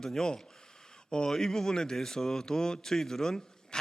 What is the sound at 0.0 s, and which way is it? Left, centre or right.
A man's voice, centre.